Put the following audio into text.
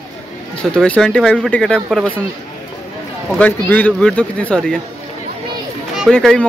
अच्छा तो भाई 75 रुपये टिकट है पर पर्सन। और गाइस भीड़ तो कितनी सारी है। कोई कई।